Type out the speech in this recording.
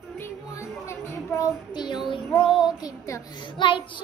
31, and you broke the only rule. Keep the lights.